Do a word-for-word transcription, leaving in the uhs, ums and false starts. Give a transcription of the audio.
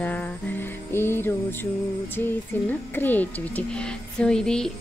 ఈరోజు చేసిన creativity. So ఇది.